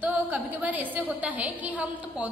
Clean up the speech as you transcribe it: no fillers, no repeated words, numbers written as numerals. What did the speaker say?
तो कभी कभार ऐसे होता है कि हम तो।